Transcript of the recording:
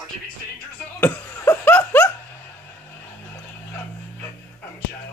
RGB's Danger Zone. I'm a child.